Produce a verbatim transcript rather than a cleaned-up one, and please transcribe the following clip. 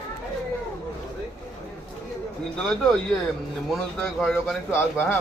তিনতলায় তো ইয়ে মনোজ দার ঘরের ওখানে একটু আসবা, হ্যাঁ।